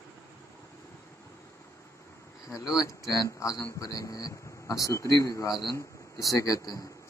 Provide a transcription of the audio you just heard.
Hello student, आज हम पढ़ेंगे असूत्री विभाजन किसे कहते हैं।